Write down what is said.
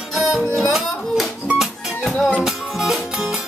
Of love, you know.